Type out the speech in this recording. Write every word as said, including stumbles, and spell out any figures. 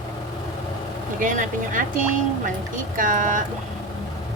Lagyan natin yung ating mantika.